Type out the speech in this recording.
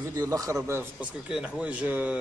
الفيديو الآخر parce que كاين حوايج.